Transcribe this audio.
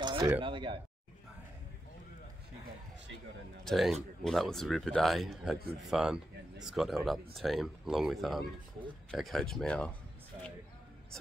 See ya. Team, well, that was a ripper day. Had good fun. Scott held up the team along with our coach Mao.